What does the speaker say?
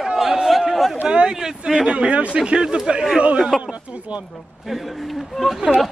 We have secured the bag. We have secured the bag. Oh, no, that's one's long, bro.